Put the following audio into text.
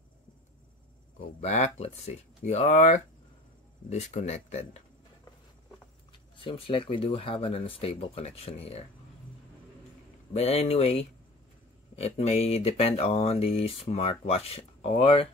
Go back, let's see. We are disconnected. Seems like we do have an unstable connection here. But anyway, it may depend on the smartwatch or